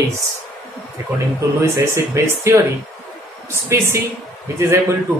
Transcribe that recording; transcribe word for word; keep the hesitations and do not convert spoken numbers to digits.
According to Lewis acid base theory, species which is able to